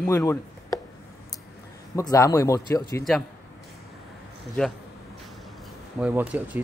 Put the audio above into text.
Luôn. Mức giá 11 triệu 900. Được chưa? 11 triệu 9.